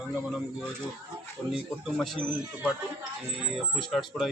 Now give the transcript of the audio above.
భాగంగా మనం ఈరోజు కొన్ని కుట్టు మషిన్తో పాటు ఈ పుష్ కార్ట్స్ కూడా.